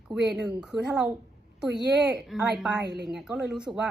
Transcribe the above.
way หนึ่งคือถ้าเราตุยเย่อะไรไปอะไรเงี้ยก็เลยรู้สึกว่า